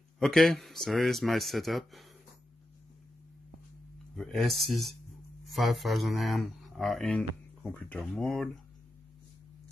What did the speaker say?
Okay, so here's my setup. The SC5000M are in computer mode.